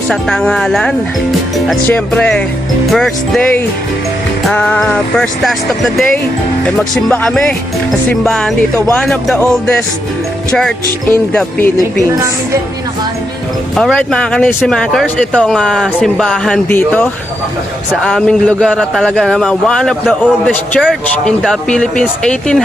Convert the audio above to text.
Sa Tangalan. At syempre, first day, first task of the day, ay magsimba kami sa simbahan dito, one of the oldest church in the Philippines. Alright mga kanisimakers, itong simbahan dito sa aming lugar at talaga naman one of the oldest church in the Philippines, 18